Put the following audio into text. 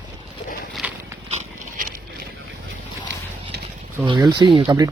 So LC இங்கே complete.